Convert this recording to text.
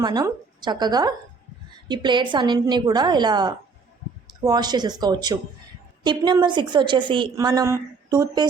మనం చక్కగా ఈ ప్లేట్స్ అన్నింటినీ కూడా ఇలా వాష్ చేసేసుకోవచ్చు. టిప్ నెంబర్ 6 వచ్చేసి మనం టూత్పేస్ట్.